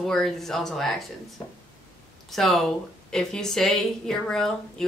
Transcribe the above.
Words is also actions. So if you say you're real, you